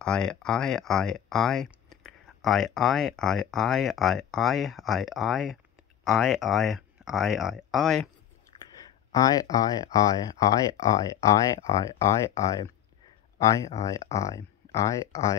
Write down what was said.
I, I, I, I, I, I, I, I, I, I, I, I, I, I, I, I, I, I, I, I, I, I, I, I, I, I, I, I, I, I, I, I, I.